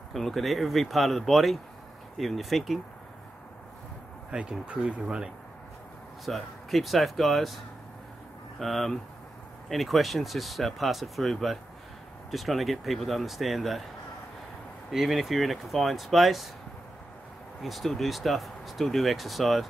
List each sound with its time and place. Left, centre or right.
0.1 s speech: centre
4.3 s speech: centre
6.2 s speech: centre
14.9 s speech: centre
17.6 s speech: centre